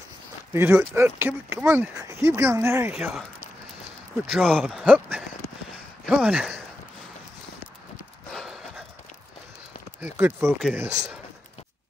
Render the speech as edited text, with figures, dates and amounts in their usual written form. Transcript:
You can do it. Come on. Keep going. There you go. Good job. Up. Come on. Good focus.